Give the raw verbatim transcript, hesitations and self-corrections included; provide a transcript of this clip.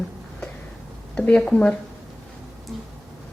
Тобі є кумир?